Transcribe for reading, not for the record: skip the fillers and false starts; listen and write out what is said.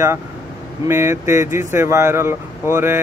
में तेजी से वायरल हो रहे।